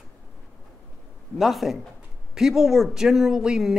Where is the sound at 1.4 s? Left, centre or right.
Centre.